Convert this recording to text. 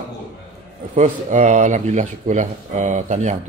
First, Alhamdulillah, syukurlah, tahniah.